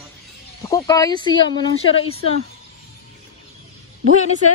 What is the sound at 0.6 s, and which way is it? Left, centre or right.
Speech, centre.